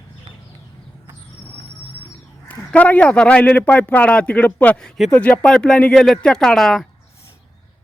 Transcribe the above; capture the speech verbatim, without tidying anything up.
करा की आता राहिलेले पाईप काढा तिकडं. प इथं ज्या पाईपलाईनी गेल्या त्या काढा.